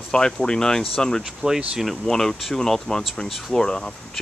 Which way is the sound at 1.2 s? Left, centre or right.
Centre.